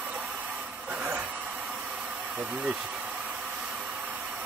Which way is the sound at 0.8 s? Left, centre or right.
Right.